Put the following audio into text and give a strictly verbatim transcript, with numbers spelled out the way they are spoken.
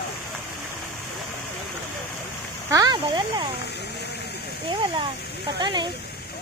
हाँ बदल रहा है ये वाला, पता नहीं।